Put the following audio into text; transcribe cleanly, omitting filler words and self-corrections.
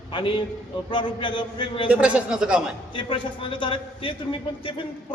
आणि प्रारूप याद्या वेगवेगळ्या ते प्रशासनाचं काम आहे. ते प्रशासनाच्या झाले, ते तुम्ही पण ते पण.